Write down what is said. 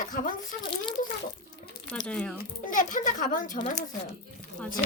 가방도 사고 인형도 사고. 맞아요. 근데 판다 가방은 저만 샀어요. 맞아요.